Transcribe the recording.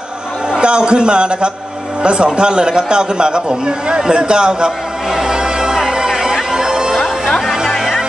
ก้าวขึ้นมานะครับทั้งสองท่านเลยนะครับก้าวขึ้นมาครับผม19ครับ